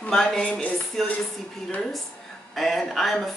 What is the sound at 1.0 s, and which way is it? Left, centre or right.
Speech, centre.